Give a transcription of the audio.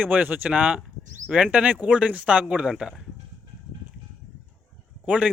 పోయేసి వచ్చినా వెంటనే కూల్ డ్రింక్స్ తాగకూడదంట. Cool drinks.